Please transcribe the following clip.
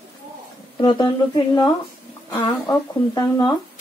Roton Rupini no ang o khumtang no.